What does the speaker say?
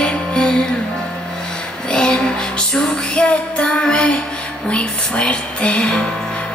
Ven, sujétame muy fuerte.